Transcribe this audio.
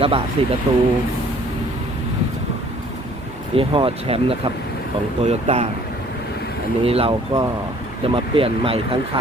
กระบะ4ประตู ยี่ห้อแชมป์นะครับของโตโยต้า อันนี้เราก็จะมาเปลี่ยนใหม่ทั้งคัน